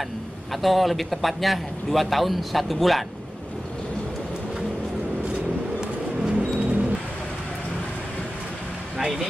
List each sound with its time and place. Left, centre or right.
0.5 s a man's voice: centre
5.8 s a sound: centre
8.9 s speech: centre